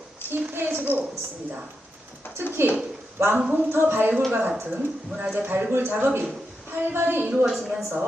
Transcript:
피폐해지고 있습니다. 특히 왕궁터 발굴과 같은 문화재 발굴 작업이 활발히 이루어지면서.